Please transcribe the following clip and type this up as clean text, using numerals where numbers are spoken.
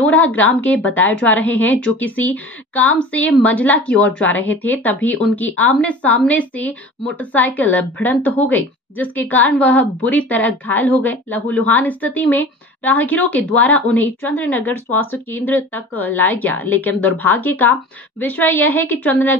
Nora ग्राम के बताए जा रहे हैं, जो किसी काम से मंझला की ओर जा रहे थे, तभी उनकी आमने सामने से मोटरसाइकिल भिड़ंत हो गई, जिसके कारण वह बुरी तरह घायल हो गए। लहूलुहान स्थिति में राहगीरों के द्वारा उन्हें चंद्रनगर स्वास्थ्य केंद्र तक लाया गया, लेकिन दुर्भाग्य का विषय यह है कि चंद्रनगर